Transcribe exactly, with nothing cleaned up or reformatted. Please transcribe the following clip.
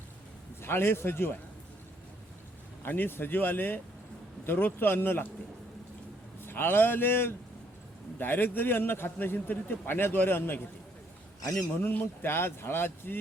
झाड हे सजीव आहे आणि सजीवाले दररोजचं अन्न लागते. झाडाले डायरेक्ट जरी अन्न खात नसेल तरी ते पाण्याद्वारे अन्न घेते आणि म्हणून मग त्या झाडाची.